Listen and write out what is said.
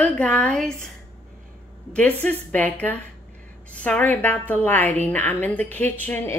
Hello guys, this is Becca. Sorry about the lighting. I'm in the kitchen.